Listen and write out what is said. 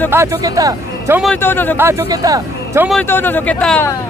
아, 좋겠다. 정말 떠줘. 아, 좋겠다. 정말 떠줘 좋겠다.